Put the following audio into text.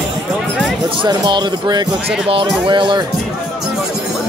Let's send them all to the brig. Let's send them all to the whaler.